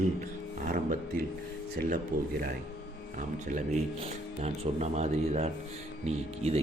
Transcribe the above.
ஆரம்பத்தில் செல்லப் போகிறாய். ஆம் செல்லமே, நான் சொன்ன மாதிரி தான் நீ இதை.